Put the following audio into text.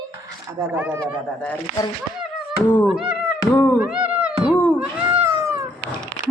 അതാ അതാ അതാ അതാ അതാ, ഇറങ്ങി ഇറങ്ങി. ഊ ഊ ഊ.